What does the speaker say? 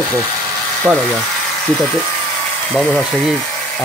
Para ya, quítate. Vamos a seguir.